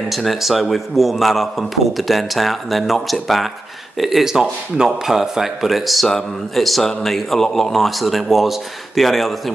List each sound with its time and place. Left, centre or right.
0.1 s a man's voice: centre